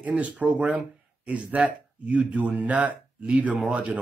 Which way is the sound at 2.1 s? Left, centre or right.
Right.